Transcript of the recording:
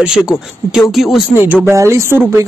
दर्शकों, क्योंकि उसने जो 4200 रुपए।